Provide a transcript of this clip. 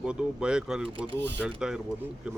ಇರ್ಬೋದು, ಬಯೋಕಾನ್ ಇರ್ಬೋದು, ಡೆಲ್ಟಾ ಇರ್ಬೋದು, ಕೆಲವು.